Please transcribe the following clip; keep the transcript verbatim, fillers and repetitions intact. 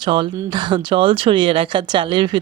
জল জল ছড়িয়ে রাখা চালের।